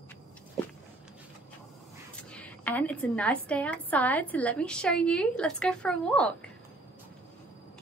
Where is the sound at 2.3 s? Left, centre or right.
Centre.